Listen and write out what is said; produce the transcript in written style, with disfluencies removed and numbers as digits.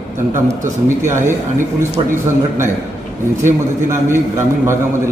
तंटामुक्त समिती आहे आणि पोलीस पाटील संघटना आहे, यांच्याही मदतीनं आम्ही ग्रामीण भागामध्ये.